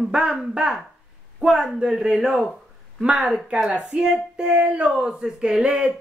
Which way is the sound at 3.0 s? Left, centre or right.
Centre.